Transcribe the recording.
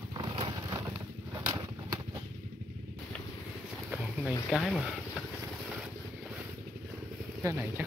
Còn này cái mà cái này chắc.